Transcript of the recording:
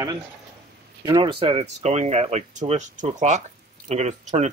You'll notice that it's going at like 2 o'clock. I'm going to turn it.